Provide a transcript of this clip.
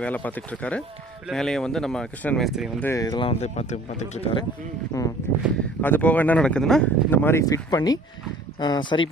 வேலை பார்த்துட்டு இருக்காரு. மேலேயே வந்து நம்ம கிருஷ்ணன் மேஸ்திரி வந்து இதெல்லாம் வந்து பார்த்துட்டு இருக்காரு. அது போக என்ன நடக்குதுன்னா, இந்த மாதிரி ஃபிட் பண்ணி சரி.